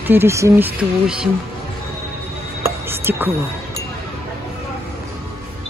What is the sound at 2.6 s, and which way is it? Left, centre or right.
Music, centre.